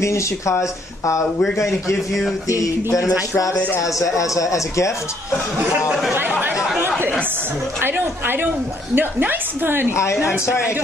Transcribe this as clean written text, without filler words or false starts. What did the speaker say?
Inconvenience you caused. We're going to give you the venomous rabbit as a gift. I don't want this. I don't. No, nice bunny. I'm sorry.